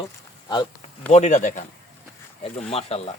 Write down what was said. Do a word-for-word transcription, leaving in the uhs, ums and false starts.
আর বডিটা দেখান, একদম মাশাল্লাহ।